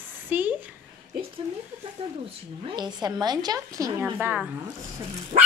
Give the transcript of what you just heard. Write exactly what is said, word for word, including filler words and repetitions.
Esse também é batata doce, não é? Esse é mandioquinha, ah, Bá. Nossa, mandioquinha.